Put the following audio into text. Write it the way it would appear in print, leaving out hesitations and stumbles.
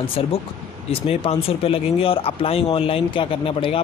Answer book, इसमें 500 रुपये लगेंगे। और अप्लाइंग ऑनलाइन क्या करना पड़ेगा?